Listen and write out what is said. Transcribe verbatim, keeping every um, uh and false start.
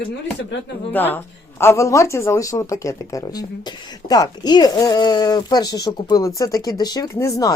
Вернулись обратно в Да. Walmart. А в Велмарті залишили пакети, коротше. Мгм. Так, і е, перше, що купили, це такий дощовик, не знаю.